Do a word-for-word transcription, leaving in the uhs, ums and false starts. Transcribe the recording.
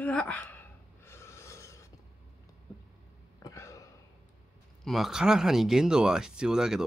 まあ辛さに限度は必要だけど。